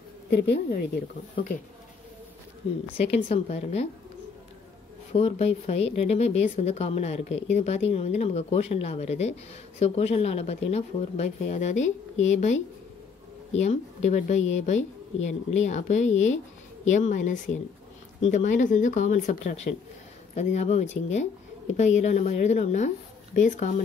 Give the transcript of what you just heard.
திருப்பியும் எழுதியிருக்கோம். Okay, second sum பாருங்கள். 4 by 5 ரெண்டுமே பேஸ் வந்து காமனாக இருக்குது. இது பார்த்தீங்கன்னா வந்து நமக்கு கோஷன் லா வருது. ஸோ கோஷன் லாவில் பார்த்தீங்கன்னா 4 by 5, அதாவது a by m divide by a by n இல்லையா? அப்போ A M minus n. இந்த மைனஸ் வந்து காமன் சப்ட்ராக்ஷன், அது ஞாபகம் வச்சுங்க. இப்போ இதில் நம்ம எழுதணும்னா பேஸ் காமன்.